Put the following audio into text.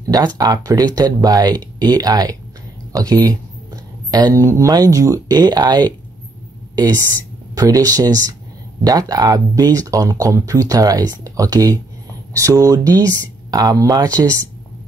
That are predicted by AI. Okay, and mind you, AI is predictions that are based on computerized. Okay, so these are matches.